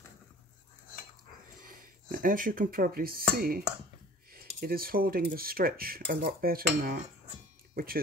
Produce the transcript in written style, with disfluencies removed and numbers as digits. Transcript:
Now, as you can probably see, it is holding the stretch a lot better now, which